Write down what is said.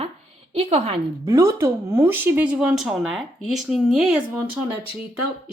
I kochani, Bluetooth musi być włączone. Jeśli nie jest włączone, czyli to